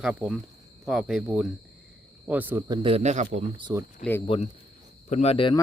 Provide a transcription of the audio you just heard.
ครับผมพ่อไพบูลย์ โอ้สูตรเพิ่นเดินนะครับผมสูตรเลขบน เพิ่นว่าเดินมา